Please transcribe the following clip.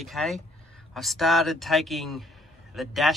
Okay, I've started taking the dash.